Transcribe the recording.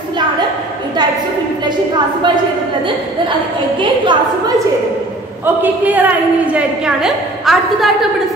ാണ് ഈ types of inflation classify ചെയ്തിട്ടുള്ളത്. Then അത് എഗെയിൻ ക്ലാസിഫൈ ചെയ്തിട്ടുണ്ട്. ഓക്കെ, ക്ലിയർ ആയി എന്ന് വിചാരിക്കുകയാണ്. അടുത്തതായിട്ട് നമ്മൾ